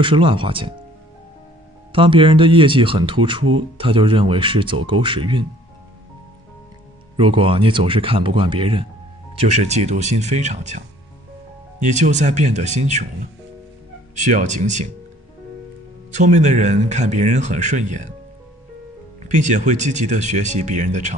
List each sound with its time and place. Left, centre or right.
0.0 s speech: centre
1.9 s speech: centre
7.2 s speech: centre
11.8 s speech: right
14.1 s speech: right
16.1 s speech: right
19.2 s speech: right